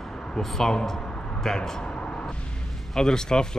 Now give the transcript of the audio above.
were found dead. Other stuff.